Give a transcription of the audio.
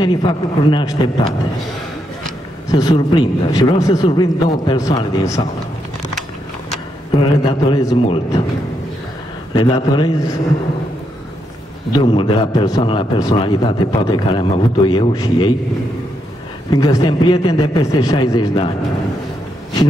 Tinerii fac lucruri neașteptate. Se surprindă. Și vreau să surprind două persoane din sală. Le datorez mult. Le datorez drumul de la persoană la personalitate, poate care am avut-o eu și ei, fiindcă suntem prieteni de peste 60 de ani. Și